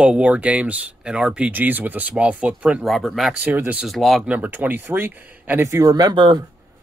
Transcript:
War games and RPGs with a small footprint. Robert Max here. This is log number 23. And if you remember,